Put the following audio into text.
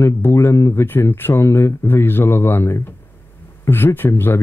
Bólem, wycieńczony, wyizolowany. Życiem.